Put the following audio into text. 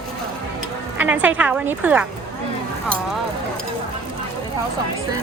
อันนั้นใช้เท้าอันนี้เผือก อ๋อ เท้าสองเส้น